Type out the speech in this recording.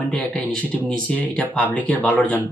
একটা ইনিশিয়েটিভ নিয়েছে, এটা পাবলিকের ভালোর জন্য।